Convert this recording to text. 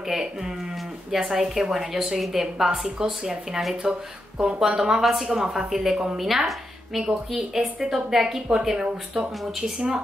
Porque ya sabéis que, bueno, yo soy de básicos y al final esto, con cuanto más básico, más fácil de combinar. Me cogí este top de aquí porque me gustó muchísimo.